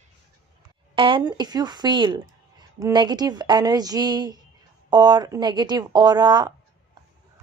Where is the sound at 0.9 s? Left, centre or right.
Centre.